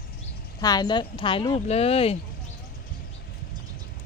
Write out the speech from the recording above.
ถ่ายเลยถ่ายรูปเลย